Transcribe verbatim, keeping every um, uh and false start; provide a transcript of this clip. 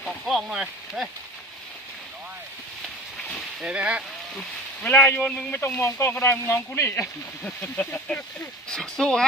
ออกกล้องหน่อยเฮ้ย เห็นไหมฮะ เวลาโยนมึงไม่ต้องมองกล้องก็ได้มึงมองกูนี่ สู้ฮะ